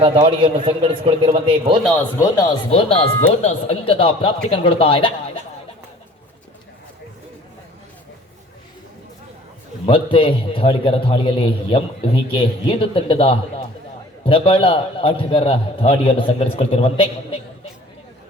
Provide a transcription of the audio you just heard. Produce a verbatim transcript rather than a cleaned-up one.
ದಾಳಿಯನ್ನು ಸಂಘಟಿಸಿಕೊಳ್ಳುತ್ತಿರುವಂತೆ bonus bonus bonus bonus ಅಂಕದ ಪ್ರಾಪ್ತಿ ಕಂಡುಕೊಳ್ತಾ ಇದೆ. ಮತ್ತೆ ದಾಳಿಗಾರ ದಾಳಿಯಲ್ಲಿ M V K ಇದು ತಂಡದ ಪ್ರಬಲ ಆಟಗಾರರ ದಾಳಿಯನ್ನು ಸಂಘಟಿಸಿಕೊಳ್ತಿರುವಂತೆ.